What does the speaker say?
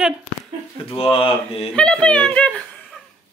Doamne! Hai la păianjen!